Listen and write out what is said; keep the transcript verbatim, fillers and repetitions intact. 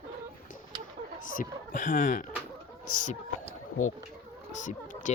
สิบห้า สิบหก สิบเจ็ด.